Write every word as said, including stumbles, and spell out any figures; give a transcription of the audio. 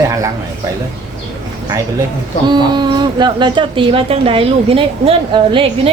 หันหลังหน่อยไปเลย หายไปเลย อืมแล้วแล้วเจ้าตีว่าจังใดลูกอยู่ในเงินเออเลขอยู่ใน